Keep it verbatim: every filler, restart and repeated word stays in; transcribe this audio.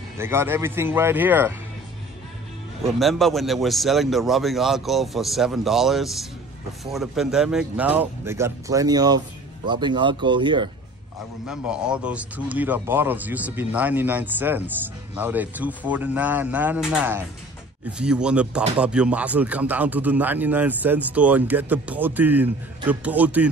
They got everything right here. Remember when they were selling the rubbing alcohol for seven dollars before the pandemic? Now they got plenty of rubbing alcohol here. I remember all those two liter bottles used to be ninety-nine cents. Now they're two forty-nine ninety-nine. If you wanna pump up your muscle, come down to the ninety-nine cent store and get the protein. The protein.